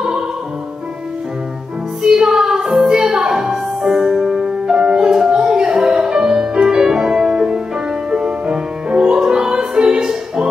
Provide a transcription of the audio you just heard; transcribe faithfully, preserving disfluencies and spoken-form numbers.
Sie war sehr weiß und ungeheuer. Und als ich